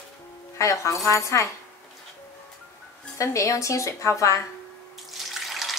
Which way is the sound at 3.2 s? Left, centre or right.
Left.